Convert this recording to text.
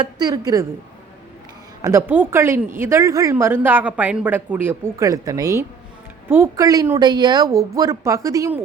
சத்து இருக்கிறது. அந்த பூக்களின் இதழ்கள் மருந்தாக பயன்படக்கூடிய பூக்கள் எத்தனை, பூக்களினுடைய ஒவ்வொரு பகுதியும்.